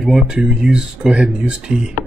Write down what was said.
Want to go ahead and use T.